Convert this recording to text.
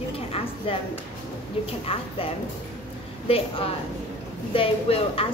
You can ask them. You can ask them. They will.